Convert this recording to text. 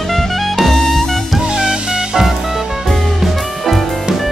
(no speech)